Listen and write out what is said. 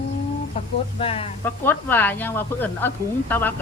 ปรากฏว่า ปรากฏว่ายังว่าเพิ่นเอาถุงแต่ว่า